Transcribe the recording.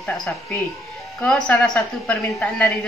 Utak sapi. Ko salah satu permintaan dari.